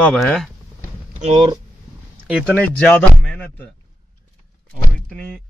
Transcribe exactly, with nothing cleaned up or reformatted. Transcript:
है और इतनी ज्यादा मेहनत और इतनी।